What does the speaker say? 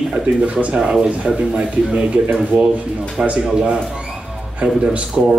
I think the first half I was helping my teammate get involved, passing a lot, helping them score.